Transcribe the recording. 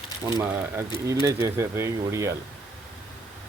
మొన్న అది వీళ్ళే చేసే రేగి వడియాలు.